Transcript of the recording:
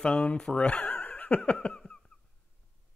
Phone for a.